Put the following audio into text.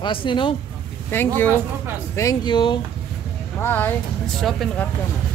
Prasnino? Thank you. Thank you. Bye. Shop in Ragama.